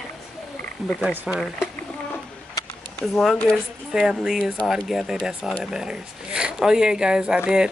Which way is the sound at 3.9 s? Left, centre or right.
Centre.